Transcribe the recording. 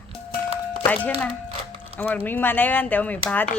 આ છે ને અમારા મહેમાન આવ્યા ને તે અમે ભાત.